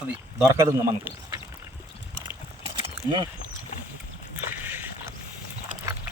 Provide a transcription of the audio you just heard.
దొరకదు ఇంకా మనకు.